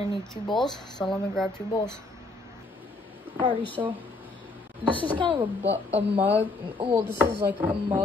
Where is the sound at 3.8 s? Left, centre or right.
Centre.